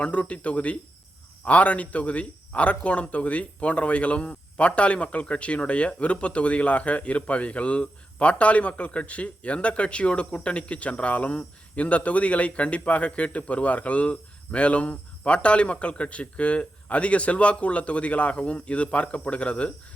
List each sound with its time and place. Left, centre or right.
0.0 s speech: left